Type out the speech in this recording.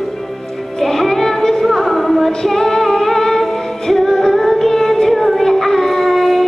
To have just one more chance to look into your eyes.